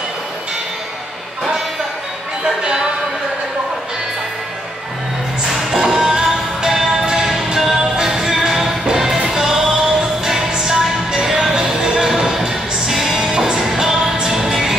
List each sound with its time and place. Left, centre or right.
2.4 s speech: centre
5.9 s music: centre
9.8 s music: centre
10.2 s music: centre